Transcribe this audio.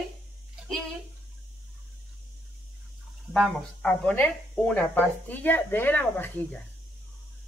Y vamos a poner una pastilla de lavavajillas.